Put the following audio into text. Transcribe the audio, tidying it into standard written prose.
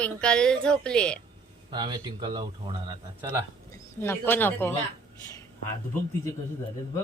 Twinkle झोपली. आम्ही टिंकलला उठवणार आता, चला. नको नको. हात बघ तिचे कसे झालेत बघ.